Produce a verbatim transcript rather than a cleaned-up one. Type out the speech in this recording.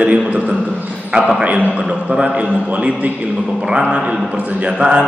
Ilmu tertentu. Apakah ilmu kedokteran, ilmu politik, ilmu peperangan, ilmu persenjataan.